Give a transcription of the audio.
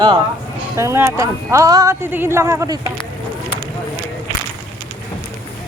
Oh, tingnan natin. Oo, titingin lang ako dito.